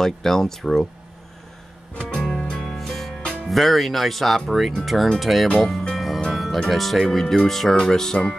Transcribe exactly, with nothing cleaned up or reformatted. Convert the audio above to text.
Like down through. Very nice operating turntable. Uh, like I say, we do service them.